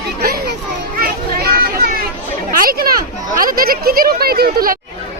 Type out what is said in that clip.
ऐक ना, आता त्याचे किती रुपये देऊ तुला?